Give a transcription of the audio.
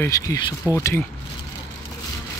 Keep supporting.